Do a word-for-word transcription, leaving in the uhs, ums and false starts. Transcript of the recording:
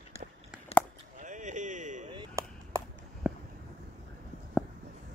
はい。